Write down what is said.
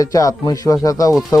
आत्मविश्वासाचा उत्सव.